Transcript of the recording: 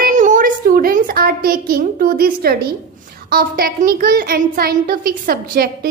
And more students are taking to the study of technical and scientific subject.